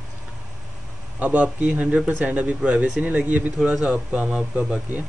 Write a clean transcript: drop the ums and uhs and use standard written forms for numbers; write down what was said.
अब आपकी 100% अभी प्राइवेसी नहीं लगी, अभी थोड़ा सा आप काम आपका बाकी है।